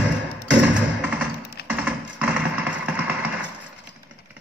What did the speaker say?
(no speech)